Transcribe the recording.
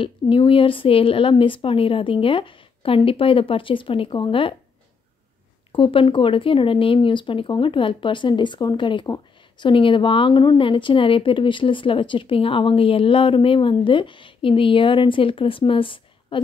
New year sale எல்லாம் miss பண்ணிடாதீங்க. கண்டிப்பாக இதை பர்ச்சேஸ் பண்ணிக்கோங்க. கூப்பன் கோடுக்கு என்னோடய நேம் யூஸ் பண்ணிக்கோங்க, 12% டிஸ்கவுண்ட் கிடைக்கும். ஸோ நீங்கள் இதை வாங்கணும்னு நினச்சி நிறைய பேர் விஷ்லிஸ்ட்டில் வச்சுருப்பீங்க. அவங்க எல்லாருமே வந்து இந்த year and sale, Christmas.